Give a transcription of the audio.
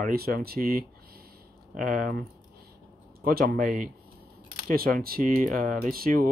你上次嗰陣味，即係上次你燒。